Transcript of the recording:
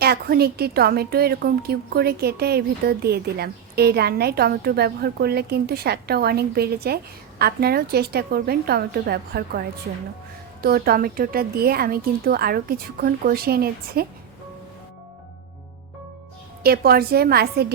এখন একটি টমেটো এরকম কিউব করে কেটে এর ভিতর দিয়ে দিলাম। এই রান্নায় টমেটো ব্যবহার করলে কিন্তু স্বাদটাও অনেক বেড়ে যায়। আপনারাও চেষ্টা করবেন টমেটো ব্যবহার করার জন্য। তো টমেটোটা দিয়ে আমি কিন্তু আরও কিছুক্ষণ কষিয়ে নিচ্ছি। এ পর্যায়ে মাছের